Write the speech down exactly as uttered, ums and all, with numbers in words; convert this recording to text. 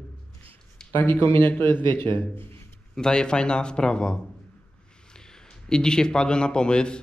Taki kominek to jest, wiecie, daje fajna sprawa. I dzisiaj wpadłem na pomysł.